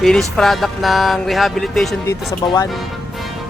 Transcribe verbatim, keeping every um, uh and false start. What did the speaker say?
Finished product ng rehabilitation dito sa Bauan.